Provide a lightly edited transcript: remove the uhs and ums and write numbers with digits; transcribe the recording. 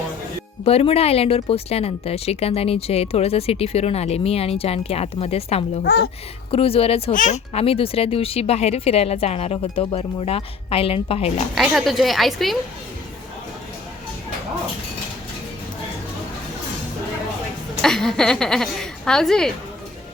Bermuda आयलँडवर पोचल्यानंतर श्रीकांत आणि जय थोडंसं सिटी फिरून आले. मी आणि जानकी आतमध्येच थांबलो होतो, क्रूजवरच होतो. आम्ही दुसऱ्या दिवशी बाहेर फिरायला जाणार होतो बर्मुडा आयलंड पाहायला. काय खातो जय? Ice cream? How's it?